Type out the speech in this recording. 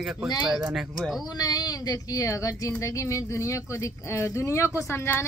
का कोई फायदा नहीं हुआ है। वो नहीं, देखिए अगर जिंदगी में दुनिया को समझाने।